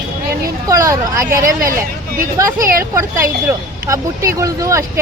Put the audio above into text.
ನಿಂತ್ಕೊಳ್ಳೋರು ಆ ಗೆರೆ ಮೇಲೆ. ಬಿಗ್ ಬಾಸ್ ಹೇಳ್ಕೊಡ್ತಾ ಇದ್ರು. ಆ ಬುಟ್ಟಿಗಳ್ದು ಅಷ್ಟೇ.